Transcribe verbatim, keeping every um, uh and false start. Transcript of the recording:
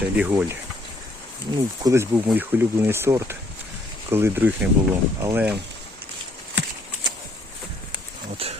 Ліголь. Ну, колись був мій улюблений сорт, коли других не було. Але от.